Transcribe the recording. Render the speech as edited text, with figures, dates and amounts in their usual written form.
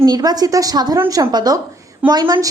নির্বাচিত সাধারণ সম্পাদক।